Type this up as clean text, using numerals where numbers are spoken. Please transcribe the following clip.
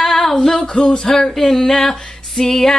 Look who's hurting now. See, I